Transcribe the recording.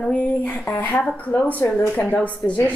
We have a closer look on those